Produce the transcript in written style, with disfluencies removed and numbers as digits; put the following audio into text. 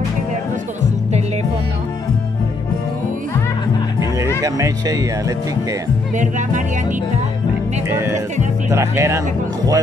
Que verlos con su teléfono. Y le dije a Meche y a Leti que ¿Verdad, Marianita? Mejor que estén así trajeran juegos.